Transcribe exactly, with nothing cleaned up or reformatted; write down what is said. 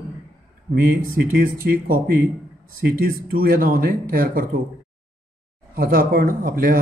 Me सिटीजची copy cities to या नावाने तयार करतो. आता आपण आपल्या.